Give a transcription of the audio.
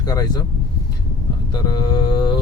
करायचं. तर.